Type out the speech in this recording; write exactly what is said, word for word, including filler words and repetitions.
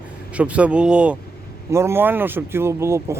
Щоб все було нормально, щоб тіло було.